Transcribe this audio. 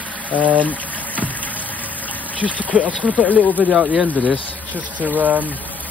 Just a quick, I'm just going to put a little video at the end of this, just to